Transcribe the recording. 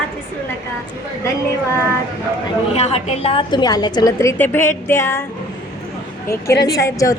विसरू नका. धन्यवाद. आणि ह्या हॉटेलला तुम्ही आल्याच्या नंतर इथे भेट द्या. हे किरण साहेब जेवतात.